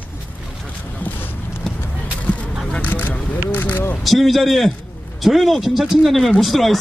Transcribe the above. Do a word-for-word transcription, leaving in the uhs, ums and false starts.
지금 이 자리에 조현오 경찰청장님을 모시도록 하겠습니다.